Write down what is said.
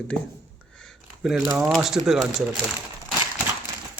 പിന്നെ ലാസ്റ്റത്തെ കാണിച്ചു തരാം കേട്ടോ.